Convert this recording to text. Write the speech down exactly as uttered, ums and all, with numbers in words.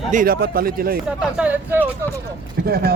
Di, dapat palit sila eh. Si Kuya.